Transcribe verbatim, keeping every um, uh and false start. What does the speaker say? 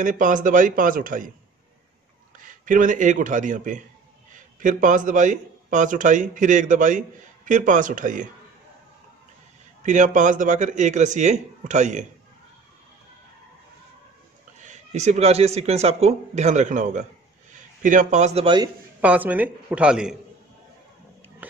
मैंने पाँच दबाई, पाँच उठाई, फिर मैंने एक उठा दी यहाँ पे, फिर पाँच दबाई, पाँच उठाई, फिर एक दबाई, फिर पाँच उठाइए, फिर यहाँ पाँच दबाकर एक रस्सी ये उठाइए। इसी प्रकार से ये सीक्वेंस आपको ध्यान रखना होगा। फिर यहाँ पाँच दबाई, पाँच मैंने उठा लिए।